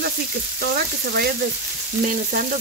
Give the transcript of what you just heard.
Así que toda que se vaya desmenuzando.